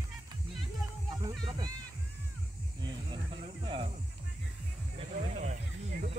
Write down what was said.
ᱟᱯᱮ ᱦᱩᱭᱩᱜ ᱠᱟᱱᱟ ᱯᱮ?